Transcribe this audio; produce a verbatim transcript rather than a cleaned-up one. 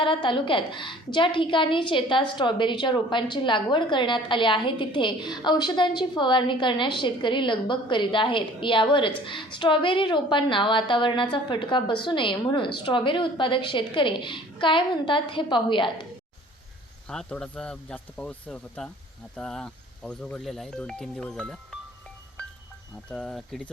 तालुक्यात ज्या ठिकाणी शेतात स्ट्रॉबेरीच्या रोपांची लागवड करण्यात आली आहे, तिथे औषधांची फवारणी करण्यास शेतकरी लगबग करीत आहेत. यावरच स्ट्रॉबेरी रोपांना वातावरणाचा फटका बसू नये म्हणून स्ट्रॉबेरी उत्पादक शेतकरी काय म्हणतात हे पाहूयात. हा थोडासा जास्त पाऊस होता, आता पाऊस उघडलेला आहे, दोन तीन दिवस झालं. आता किडीचं.